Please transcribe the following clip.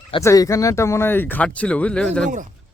আচ্ছা, এখানে একটা মনে হয় ঘাট ছিল, বুঝলে? নোংরা।